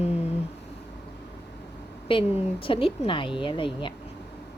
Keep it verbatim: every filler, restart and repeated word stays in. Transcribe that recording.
เป็นชนิดไหนอะไรเงี้ย